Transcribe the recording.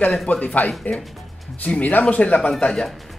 De Spotify, ¿eh? Si miramos en la pantalla,